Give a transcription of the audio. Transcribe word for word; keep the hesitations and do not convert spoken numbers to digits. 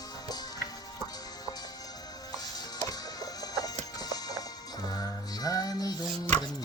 하늘 동산.